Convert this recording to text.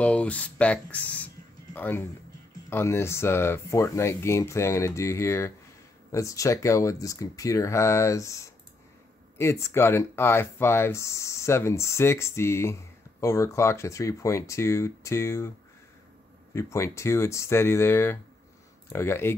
Low specs on this Fortnite gameplay I'm going to do here. Let's check out what this computer has. It's got an i5 760 overclocked to 3.22. 3.2, it's steady there. We got 8